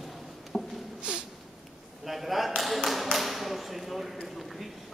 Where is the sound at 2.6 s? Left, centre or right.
Centre.